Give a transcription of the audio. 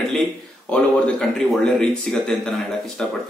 All over the country ಒಳ್ಳೆ reach ಸಿಗುತ್ತೆ ಅಂತ ನಾನು ಹೇಳಕ್ ಇಷ್ಟಪಡ್ತೀನಿ.